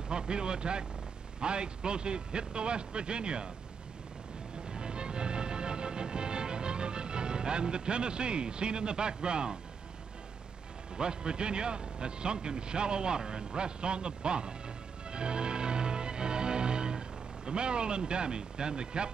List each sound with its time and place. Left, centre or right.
0.1 s a man's voice: right
4.6 s music: right
11.0 s a man's voice: right
15.0 s music: right
17.5 s a man's voice: right